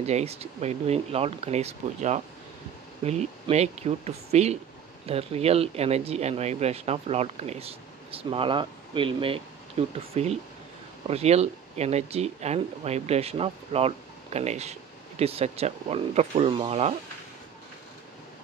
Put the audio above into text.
Energized by doing Lord Ganesh Puja will make you to feel the real energy and vibration of Lord Ganesh. This mala will make you to feel real energy and vibration of Lord Ganesh. It is such a wonderful mala.